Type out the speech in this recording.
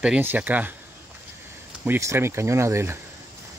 Experiencia acá muy extrema y cañona del